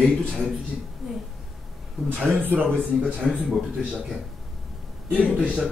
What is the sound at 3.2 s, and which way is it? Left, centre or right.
Speech, centre.